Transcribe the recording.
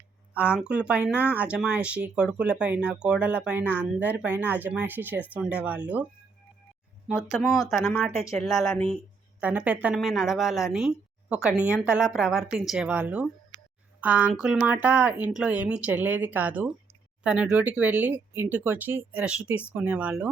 ఆ అంకుల్ పైన అజమాయిషి, కొడుకుల పైన, కోడళ్ళ పైన, అందరిపైన అజమాయిషి చేస్తుండేవాళ్ళు. మొత్తము తన మాటే చెల్లాలని, తన పెత్తనమే నడవాలని ఒక నియంతలా ప్రవర్తించేవాళ్ళు. ఆ అంకుల్ మాట ఇంట్లో ఏమీ చెల్లేది కాదు. తను డ్యూటీకి వెళ్ళి ఇంటికి వచ్చి రెస్ట్ తీసుకునేవాళ్ళు.